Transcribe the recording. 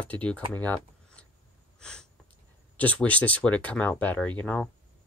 To do coming up. Just wish this would have come out better, you know?